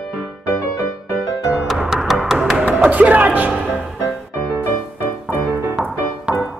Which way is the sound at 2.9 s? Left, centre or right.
Right.